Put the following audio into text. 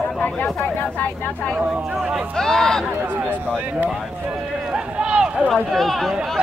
Now tight, now tight, now tight. I like those.